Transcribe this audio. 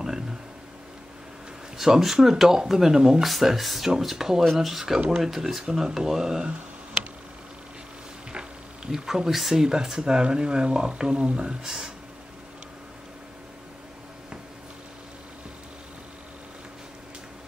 In. So I'm just going to dot them in amongst this. Do you want me to pull in? I just get worried that it's going to blur. You probably see better there anyway what I've done on this.